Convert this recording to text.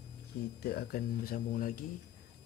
Kita akan bersambung lagi.